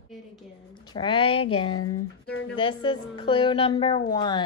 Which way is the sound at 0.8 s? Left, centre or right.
Centre.